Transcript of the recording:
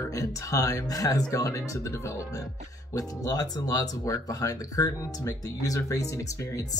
And time has gone into the development, with lots and lots of work behind the curtain to make the user-facing experience